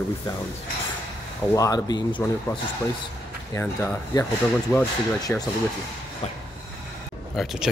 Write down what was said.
We found a lot of beams running across this place. And yeah, hope everyone's well. Just figured I'd share something with you. Bye. All right, so check.